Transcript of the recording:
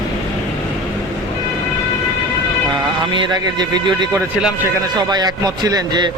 আমি এর আগে যে ভিডিওটি করেছিলাম সেখানে সবাই একমত ছিলেন যে